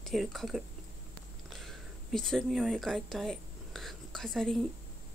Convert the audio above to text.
ている家具。湖を描いた絵。飾り。